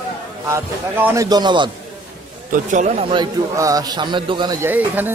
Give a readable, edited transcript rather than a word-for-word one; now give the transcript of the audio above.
আচ্ছা কাকা, অনেক ধন্যবাদ। তো চলেন আমরা একটু সামনের দোকানে যাই। এখানে।